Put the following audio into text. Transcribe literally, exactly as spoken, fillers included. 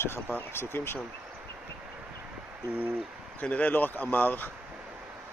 הפסוקים שם, הוא כנראה לא רק אמר.